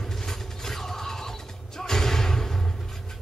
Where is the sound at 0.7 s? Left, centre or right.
Centre.